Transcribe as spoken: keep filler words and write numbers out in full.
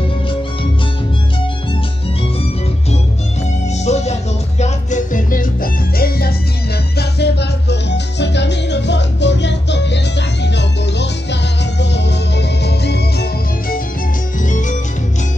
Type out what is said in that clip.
Soy aloja que fermenta en las tinajas de barro. Soy camino polvoriento que es trajinado por los carros.